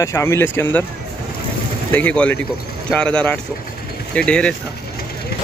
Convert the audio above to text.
शामिल है इसके अंदर। देखिए क्वालिटी को, 4800 ये ढेर है इसका।